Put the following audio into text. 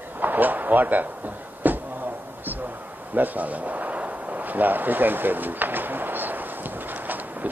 Water. That's all right. Now you can take this.